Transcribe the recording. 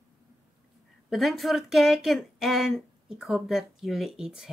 Bedankt voor het kijken en ik hoop dat jullie iets